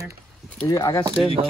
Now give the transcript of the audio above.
Yeah, I got 7 though.